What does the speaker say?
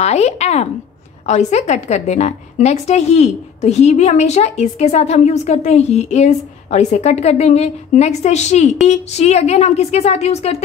I am, और इसे cut कर देना है। नेक्स्ट है ही, तो ही भी हमेशा इसके साथ हम यूज करते हैं, he is, और इसे कट कर देंगे। नेक्स्ट है she, she again हम किसके साथ यूज करते